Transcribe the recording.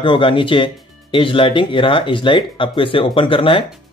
होगा नीचे as lighting, ये रहा एज लाइट, आपको इसे ओपन करना है।